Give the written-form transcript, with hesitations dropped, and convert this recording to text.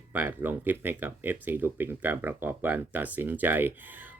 18 ลงคลิปให้กับ FC ดูเป็นการประกอบการตัดสินใจ